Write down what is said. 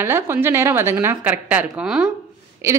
கொஞ்சம் நேரம் வதங்கினா கரெக்டாக இருக்கும். இது.